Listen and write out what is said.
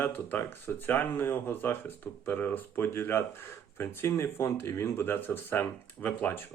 Так, соціального захисту, перерозподілять в пенсійний фонд, і він буде це все виплачувати.